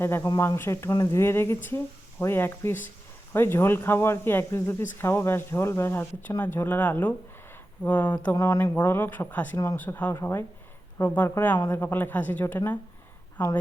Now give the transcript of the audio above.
এই দেখো মাংস একটুখানি ধুয়ে রেখেছি, ওই এক পিস ওই ঝোল খাবো আর কি, এক পিস দু পিস খাবো, ব্যাস ঝোল, ব্যাস আর কিচ্ছু না, ঝোল আর আলু। তোমরা অনেক বড় লোক, সব খাসির মাংস খাও সবাই। রোববার করে আমাদের কপালে খাসি জোটে না, আমরা।